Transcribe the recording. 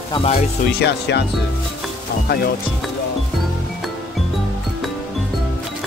那我们来数一下虾子，哦，看有几只哦。